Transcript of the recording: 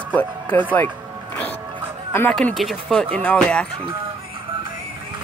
Split, because like, I'm not gonna get your foot in all the action.